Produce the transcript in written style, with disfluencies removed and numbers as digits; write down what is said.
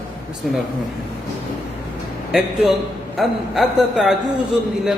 বিসমিল্লাহির রহমানির রহিম। একজন আতাত আজুজুন ইলা।